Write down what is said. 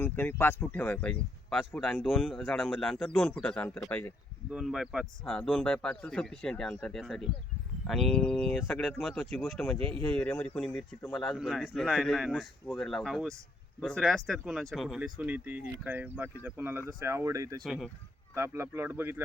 कमीत कमी 5 फूट ठेवायला पाहिजे. 5 फूट आणि दोन झाडांमधलं अंतर 2 फुटाचं अंतर पाहिजे. 2 बाय 5. हां, 2 बाय 5चं ठीक आहे. सफिशियंट आहे अंतर त्यासाठी. आणि सगळ्यात महत्त्वाची गोष्ट म्हणजे ह्या एरियामध्ये कोणी मिरची तुम्हाला आजपर्यंत दिसली नाही, नाही, नाही, नाही. सगळे ऊस वगैरे लावतात. हा, ऊस. दुसरे असतात कोणाच्या, कुठली सुनीती ही काय बाकीच्या, कोणाला जसे आवड आहे तशी. तर आपला प्लॉट बघितल्या.